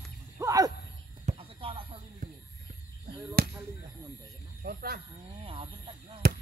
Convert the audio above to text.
អាសកលដាក់ខាលីនេះទៀត ហើយលោតខាលីខ្ញុំទៅ 05 អាវិញដាច់ណា។